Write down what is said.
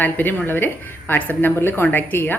താല്പര്യമുള്ളവർ വാട്സപ്പ് നമ്പറിൽ കോൺടാക്ട് ചെയ്യുക.